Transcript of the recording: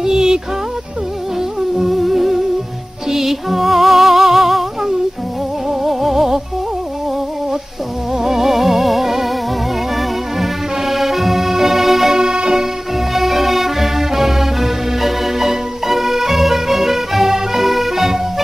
이 가슴은 지향도.